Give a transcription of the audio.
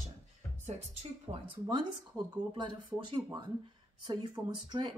So it's 2 points. One is called gallbladder 41. So you form a straight